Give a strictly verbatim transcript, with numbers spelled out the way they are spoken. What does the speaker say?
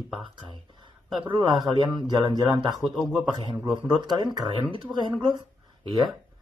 Dipakai. Nggak perlulah kalian jalan-jalan takut, oh gue pakai hand glove. Menurut kalian keren gitu pakai hand glove? Iya.